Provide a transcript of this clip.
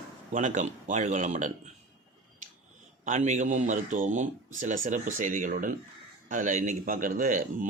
வணக்கம், வாழ்க வளமுடன். ஆன்மீகமும் மருத்துவமும் சில சிறப்பு செய்திகளுடன். அதில் இன்றைக்கி பார்க்குறது.